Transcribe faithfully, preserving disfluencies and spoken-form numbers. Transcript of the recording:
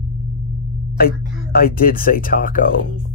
I, I did say taco.